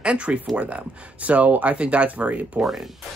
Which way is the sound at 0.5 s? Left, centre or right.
Right.